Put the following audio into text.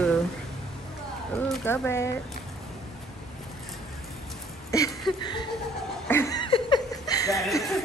Ooh, go back.